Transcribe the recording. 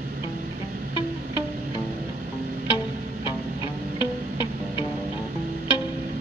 (no speech)